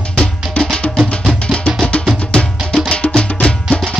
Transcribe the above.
(no speech)